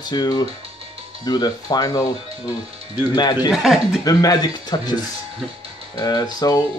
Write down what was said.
To do the final magic, the magic touches. So.